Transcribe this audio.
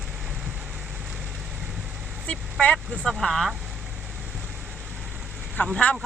18 พฤษภา คำถาม